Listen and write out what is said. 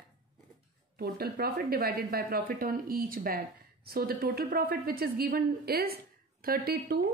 Total profit divided by profit on each bag. So the total profit which is given is 32.